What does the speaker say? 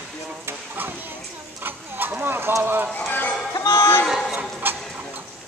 Come on, Apollo. Come on.